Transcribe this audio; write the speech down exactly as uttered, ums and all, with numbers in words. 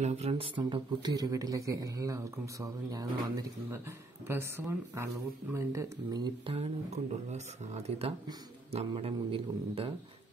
Hello friends, നമ്മുടെ പുതിയൊരു വീഡിയോയിലേക്ക് എല്ലാവർക്കും സ്വാഗതം. ഞാൻ വന്നിരിക്കുന്നത് plus one allotment നീട്ടാനെ കൊണ്ടുള്ള സാധ്യത നമ്മുടെ മുന്നിലുണ്ട്.